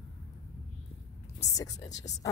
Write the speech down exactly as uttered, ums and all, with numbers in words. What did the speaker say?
Six inches.